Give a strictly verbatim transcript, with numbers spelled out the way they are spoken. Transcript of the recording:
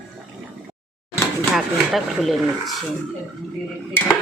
ঢাকনাটা খুলে নিচ্ছি।